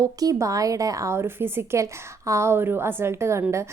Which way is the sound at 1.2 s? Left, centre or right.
Right.